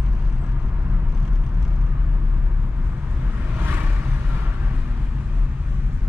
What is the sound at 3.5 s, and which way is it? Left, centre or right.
Vehicle, right.